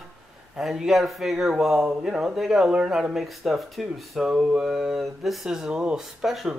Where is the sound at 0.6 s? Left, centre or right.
Centre.